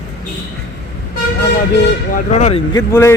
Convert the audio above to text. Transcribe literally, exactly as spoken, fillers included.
આ બાજુ વાદળોનો રિંગીત બોલે.